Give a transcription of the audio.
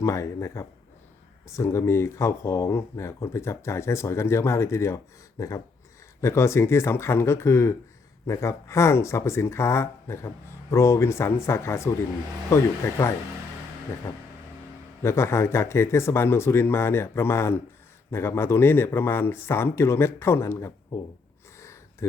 ใหม่นะครับ ซึ่งก็มีข้าวของนะคนไปจับจ่ายใช้สอยกันเยอะมากเลยทีเดียวนะครับ แล้วก็สิ่งที่สำคัญก็คือนะครับห้างสรรพสินค้านะครับโรบินสันสาขาสุรินทร์ก็อยู่ใกล้ๆนะครับ แล้วก็ห่างจากเขตเทศบาลเมืองสุรินทร์มาเนี่ยประมาณนะครับมาตรงนี้เนี่ยประมาณ 3 กิโลเมตรเท่านั้นครับโอ้ ถื